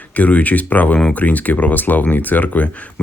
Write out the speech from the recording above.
Керуючись правами Української православної церкви,